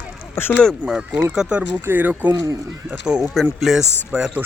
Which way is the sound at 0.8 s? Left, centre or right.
Centre.